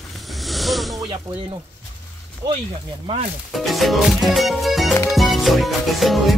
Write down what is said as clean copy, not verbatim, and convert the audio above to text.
Solo no voy a poder, no. Oiga, mi hermano. Soy campesino.